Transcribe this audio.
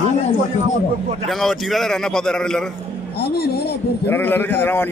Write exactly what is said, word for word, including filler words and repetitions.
Yang awa tira rana pada rana lar. Rana lar kan rawan.